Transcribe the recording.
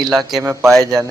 इलाके में पाए जाने।